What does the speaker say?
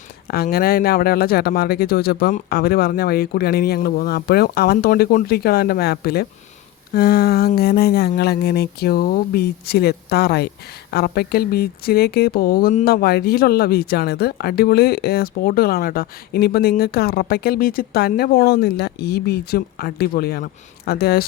അങ്ങനെ പിന്നെ അവിടെയുള്ള ചേട്ടന്മാരുടെയൊക്കെ ചോദിച്ചപ്പം അവർ പറഞ്ഞ വഴി കൂടിയാണ് ഇനി ഞങ്ങൾ പോകുന്നത്. അപ്പോഴും അവൻ തോണ്ടിക്കൊണ്ടിരിക്കുകയാണ് അവന്റെ മാപ്പിൽ. അങ്ങനെ ഞങ്ങളെങ്ങനെയൊക്കെയോ ബീച്ചിലെത്താറായി. അറപ്പയ്ക്കൽ ബീച്ചിലേക്ക് പോകുന്ന വഴിയിലുള്ള ബീച്ചാണിത്. അടിപൊളി സ്പോട്ടുകളാണ് കേട്ടോ. ഇനിയിപ്പോൾ നിങ്ങൾക്ക് അറപ്പയ്ക്കൽ ബീച്ചിൽ തന്നെ പോകണമെന്നില്ല, ഈ ബീച്ചും അടിപൊളിയാണ്. അത്യാവശ്യം.